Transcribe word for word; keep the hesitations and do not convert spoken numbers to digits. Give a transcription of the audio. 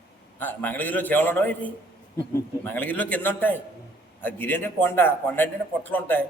ఆ, మంగళగిరిలో చీమలు ఉండవు ఏంటి? మంగళగిరిలో కింద ఉంటాయి. ఆ గిరి అంటే కొండ, కొండ అంటే పుట్టలు ఉంటాయి.